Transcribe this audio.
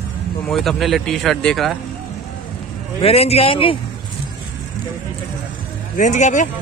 तो मोहित अपने लिए टी शर्ट देख रहा है। भैया रेंज क्या है इनकी? रेंज क्या है?